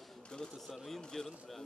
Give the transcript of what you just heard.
Galatasaray'ın yarın Real